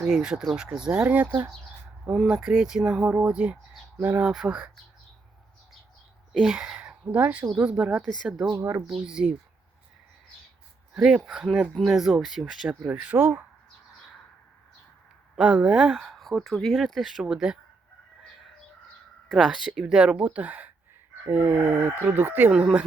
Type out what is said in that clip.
Накрию ще трошки зернята, вон накриті на городі, на рафах. І далі буду збиратися до гарбузів. Гриб не зовсім ще пройшов, але хочу вірити, що буде краще. І буде робота продуктивна в мене.